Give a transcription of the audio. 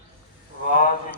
Waheguru.